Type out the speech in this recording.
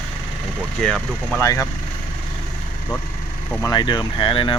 โอ้หัวเกียร์ครับดูพวงมาลัยครับ รถพวงมาลัยเดิมแท้เลยนะ